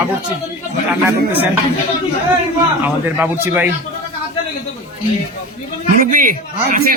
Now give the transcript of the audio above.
বাবুর্চি রান্না করতেছেন আমাদের বাবুর্চি ভাই। মুরব্বী।